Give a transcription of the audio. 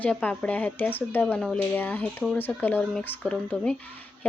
ज्या पापड्या आहेत त्यासुद्धा बनवलेल्या आहेत. थोडंसं कलर मिक्स करून तुम्ही.